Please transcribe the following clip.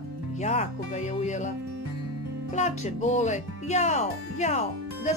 Jako ga je ujela. Plače Bole, jao, jao, da.